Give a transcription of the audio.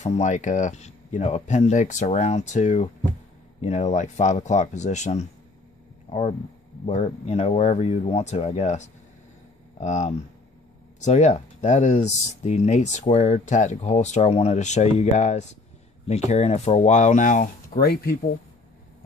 From like a, you know, appendix around to, you know, like 5 o'clock position, or where, you know, wherever you'd want to, I guess. So yeah, that is the Nate Squared tactical holster I wanted to show you guys. Been carrying it for a while now. Great people.